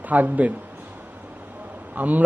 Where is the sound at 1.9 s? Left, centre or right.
Right.